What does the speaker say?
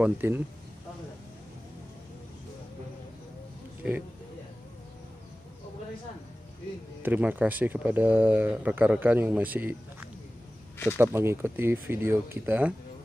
Lewontin. Oke. Terima kasih kepada rekan-rekan yang masih tetap mengikuti video kita.